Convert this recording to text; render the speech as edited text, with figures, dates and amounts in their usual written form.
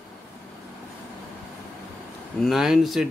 9 से।